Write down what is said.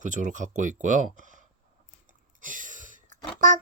구조를 갖고 있고요. 아빠.